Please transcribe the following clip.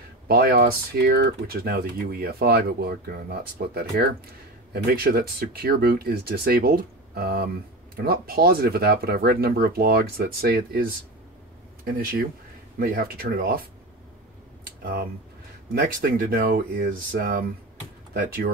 BIOS here, which is now the UEFI, but we're going to not split that hair. And make sure that SecureBoot is disabled. I'm not positive of that, but I've read a number of blogs that say it is an issue and that you have to turn it off. The next thing to know is that your